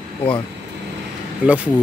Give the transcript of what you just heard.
One. Alafu.